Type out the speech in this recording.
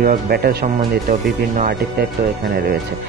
York battle সম্বন্ধিত বিভিন্ন আর্টিফ্যাক্টও এখানে রয়েছে।